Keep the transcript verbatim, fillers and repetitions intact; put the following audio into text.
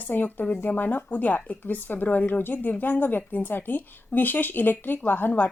संयुक्त विद्यमानं उद्या एकवीस फेब्रुवारी रोजी दिव्यांग व्यक्तींसाठी विशेष इलेक्ट्रिक वाहन वाटप.